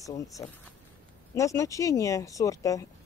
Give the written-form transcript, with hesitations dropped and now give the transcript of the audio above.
Солнца. Назначение сорта.